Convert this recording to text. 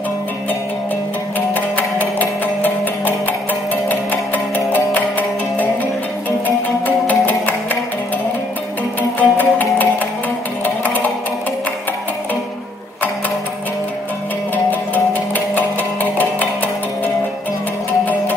(no speech)